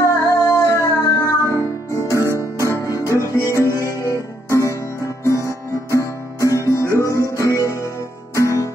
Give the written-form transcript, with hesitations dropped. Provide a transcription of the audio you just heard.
দুঃখিনী দুঃখিনী।